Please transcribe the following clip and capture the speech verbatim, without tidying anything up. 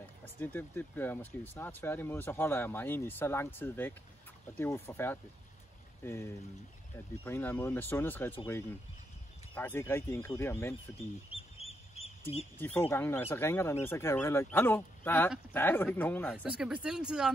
Altså det, det, det bliver jeg måske snart tværtimod, så holder jeg mig egentlig så lang tid væk, og det er jo forfærdeligt, øh, at vi på en eller anden måde med sundhedsretorikken faktisk ikke rigtig inkluderer mænd, fordi de, de få gange, når jeg så ringer derned, så kan jeg jo heller ikke, hallo, der er, der er jo ikke nogen altså. Du skal bestille en tid.